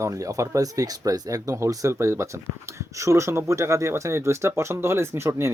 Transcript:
Only offer price, fixed price, একদম wholesale price পাচ্ছেন। 1690 টাকা দিয়ে পাচ্ছেন এই ড্রেসটা। পছন্দ হলে স্ক্রিনশট নিয়ে।